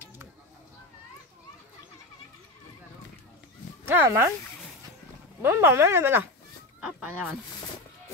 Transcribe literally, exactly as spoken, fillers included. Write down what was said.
Nyaman. Belum mana mana? Apa nyaman?